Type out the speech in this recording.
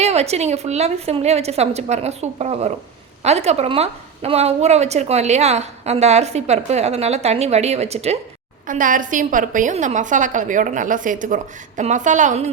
வச்சு நீங்கள் ஃபுல்லாகவே சிம்லேயே வச்சு சமைச்சு பாருங்கள், சூப்பராக வரும். அதுக்கப்புறமா நம்ம ஊற வச்சுருக்கோம் இல்லையா அந்த அரிசி பருப்பு, அதை நல்லா தண்ணி வடிய வச்சுட்டு அந்த அரிசியும் பருப்பையும் இந்த மசாலா கலவையோடு நல்லா சேர்த்துக்கிறோம். இந்த மசாலா வந்து.